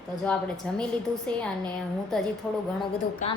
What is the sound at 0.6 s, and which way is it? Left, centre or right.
Speech, centre.